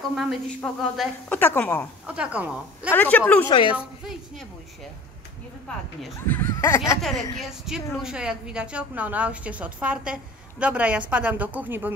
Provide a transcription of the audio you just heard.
Jaką mamy dziś pogodę? O taką o. O taką o. Ale cieplusio jest. Wyjdź, nie bój się. Nie wypadniesz. Wiaterek jest, cieplusio, jak widać, okno na oścież otwarte. Dobra, ja spadam do kuchni, bo